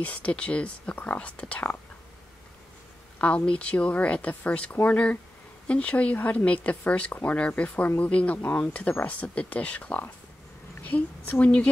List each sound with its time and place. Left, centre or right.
0.0 s speech: centre
3.2 s speech: centre